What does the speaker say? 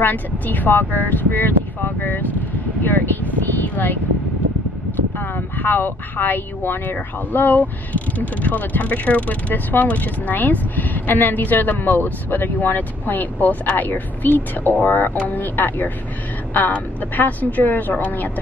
Front defoggers, rear defoggers, your AC, like how high you want it or how low. You can control the temperature with this one, which is nice. And then these are the modes, whether you want it to point both at your feet or only at your the passengers, or only at the